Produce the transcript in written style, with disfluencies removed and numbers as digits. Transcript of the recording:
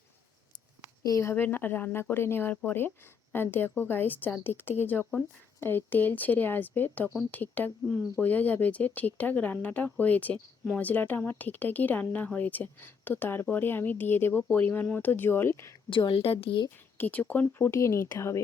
এইভাবে রান্না করে নেওয়ার পরে দেখো গাইস, চারদিক থেকে যখন তেল ছেড়ে আসবে তখন ঠিকঠাক বোঝা যাবে যে ঠিকঠাক রান্নাটা হয়েছে, মশলাটা আমার ঠিকঠাকই রান্না হয়েছে। তো তারপরে আমি দিয়ে দেবো পরিমাণ মতো জল। জলটা দিয়ে কিছুক্ষণ ফুটিয়ে নিতে হবে।